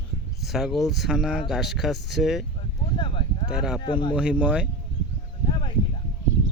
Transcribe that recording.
ছাগল ছানা ঘাস খাচ্ছে তার আপন মহিময়।